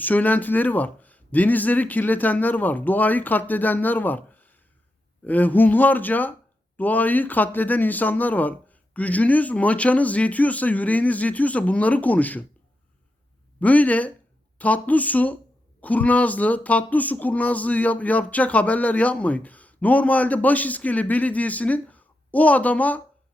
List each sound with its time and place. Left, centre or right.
0.0 s speech: left
13.6 s speech: left